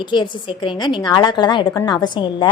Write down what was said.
இட்லி அரிசி சேர்க்குறீங்க. நீங்கள் ஆளாக்கில் தான் எடுக்கணும்னு அவசியம் இல்லை.